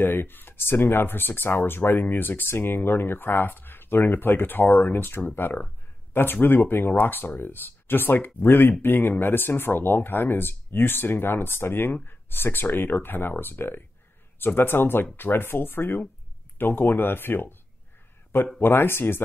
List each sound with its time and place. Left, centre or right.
0.0 s speech: left
18.6 s speech: left